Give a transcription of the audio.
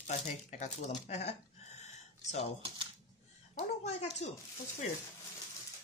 But hey, I got two of them. So, I don't know why I got two. That's weird.